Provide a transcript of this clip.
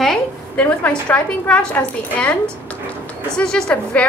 Okay, then with my striping brush as the end, this is just a very